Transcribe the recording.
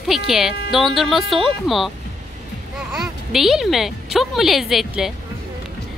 Peki dondurma soğuk mu? Değil mi? Çok mu lezzetli?